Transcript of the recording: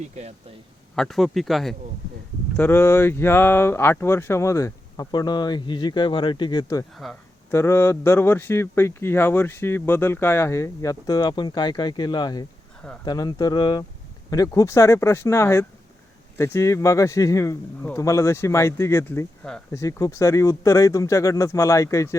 पीक आहे आता हे. आठवं पीक आहे. हो. तर ह्या 8 वर्षामध्ये आपण ही जी काय व्हरायटी घेतोय, तर दरवर्षीपैकी ह्या वर्षी बदल काय आहे, यात आपण काय काय केलं आहे, त्यानंतर म्हणजे खूप सारे प्रश्न आहेत, त्याची मगाशी तुम्हाला जशी माहिती घेतली तशी खूप सारी उत्तरही तुमच्याकडनंच मला ऐकायची.